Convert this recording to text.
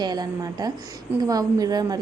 చేయాలన్నమాట. ఇంకా బాబు మిర్రర్.